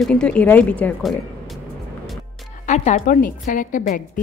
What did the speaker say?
কিন্তু এরাই বিচার করে। আর তারপর নেক্সার একটা ব্যাগ।